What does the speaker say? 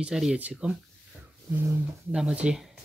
이 자리에 지금 나머지.